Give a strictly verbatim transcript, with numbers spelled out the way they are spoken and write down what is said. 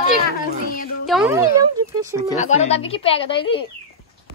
Tem um milhão de peixes. Agora o Davi que pega, Davi.